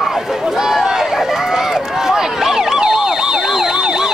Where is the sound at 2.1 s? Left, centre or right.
Centre.